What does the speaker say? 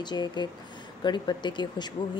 लीजिए कि कड़ी पत्ते की खुशबू ही।